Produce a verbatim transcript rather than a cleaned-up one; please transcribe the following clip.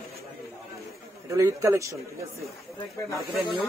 এটা হলো ঈদ কালেকশন, ঠিক আছে, মার্কেটে নিউ।